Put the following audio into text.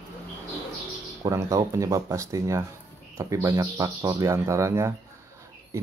Kurang tahu penyebab pastinya, tapi banyak faktor diantaranya.